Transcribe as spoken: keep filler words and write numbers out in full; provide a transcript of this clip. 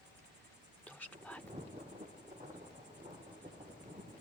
Дождь падает.